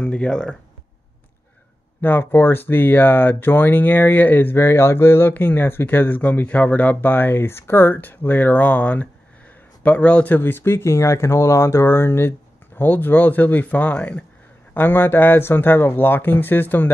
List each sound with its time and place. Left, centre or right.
0.0 s speech: centre
2.0 s speech: left